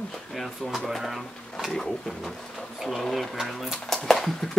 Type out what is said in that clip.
Yeah, that's the one going around. They open this. Slowly, apparently.